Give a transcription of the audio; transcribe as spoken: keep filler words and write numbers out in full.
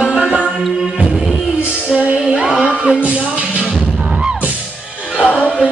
Please stay up in your open.